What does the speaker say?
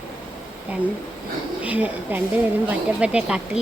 രണ്ടുപേരും പറ്റ പറ്റ കട്ടിൽ.